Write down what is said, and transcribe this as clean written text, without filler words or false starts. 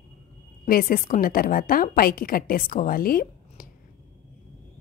వేసేసుకున్న తర్వాత పైకి కట్టేసుకోవాలి.